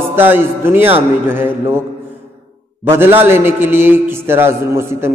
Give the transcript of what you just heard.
इस दुनिया में जो है लोग बदला लेने के लिए किस तरह जुल्म सितम।